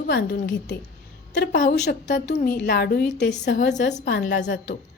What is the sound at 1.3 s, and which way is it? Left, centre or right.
A woman's voice, left.